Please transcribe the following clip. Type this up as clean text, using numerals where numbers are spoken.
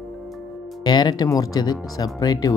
Carrot മുറിച്ചത് separate.